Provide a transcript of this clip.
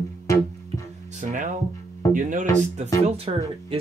So now you notice the filter